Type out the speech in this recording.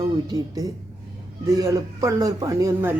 ഊറ്റിയിട്ട്. ഇത് എളുപ്പമുള്ളൊരു പണിയൊന്നുമല്ല.